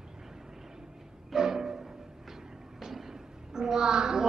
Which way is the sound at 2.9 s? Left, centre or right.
Centre.